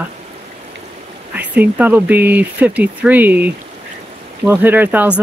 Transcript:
I think that'll be 53. We'll hit our 1,000